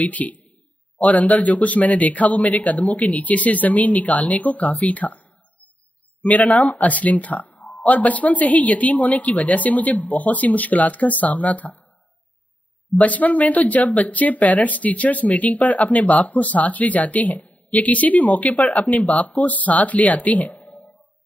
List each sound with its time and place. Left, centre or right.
0.0 s a man's voice: left
6.2 s speech: left
12.9 s speech: left